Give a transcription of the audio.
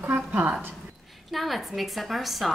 Crock pot. Now let's mix up our sauce.